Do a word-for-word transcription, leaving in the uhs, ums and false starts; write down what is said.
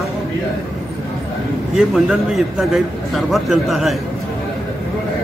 ये मंडल में इतना गैर कारोबार चलता है।